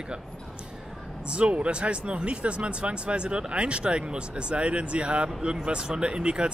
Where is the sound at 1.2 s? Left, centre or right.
Right.